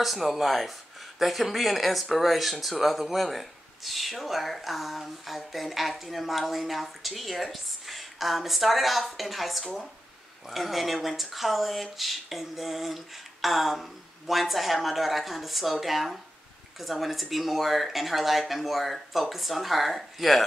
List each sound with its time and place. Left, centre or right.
0.0 s a woman's voice: centre